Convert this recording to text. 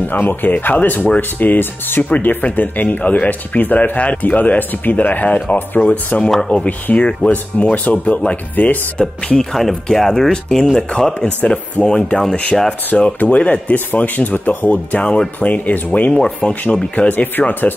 I'm okay. How this works is super different than any other STPs that I've had. The other STP that I had, I'll throw it somewhere over here, was more so built like this. The pee kind of gathers in the cup instead of flowing down the shaft. So the way that this functions with the whole downward plane is way more functional, because if you're on testosterone,